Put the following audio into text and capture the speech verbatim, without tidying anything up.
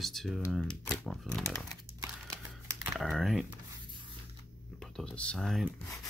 Two and pick one from the middle. All right, put those aside.